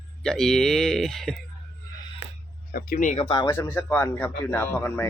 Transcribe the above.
จะเอ ครับคลิปนี้ก็ฝากไว้ส่ำนี้ซะก่อนครับคลิปหน้าพบกันใหม่